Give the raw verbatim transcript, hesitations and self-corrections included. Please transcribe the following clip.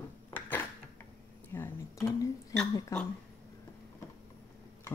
Rồi mình chế nước thêm cho con.